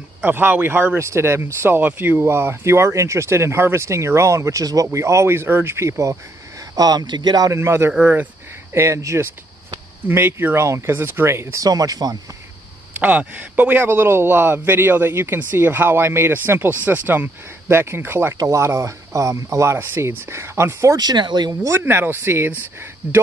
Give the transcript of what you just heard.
Of how we harvested them. So if you are interested in harvesting your own, which is what we always urge people, to get out in Mother Earth and just make your own, because it's great. It's so much fun. But we have a little video that you can see of how I made a simple system that can collect a lot of seeds. Unfortunately, wood nettle seeds don't.